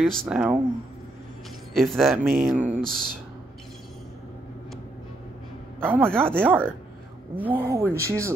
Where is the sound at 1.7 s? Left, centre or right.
Centre.